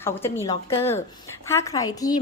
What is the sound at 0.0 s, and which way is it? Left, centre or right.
A woman's voice, centre.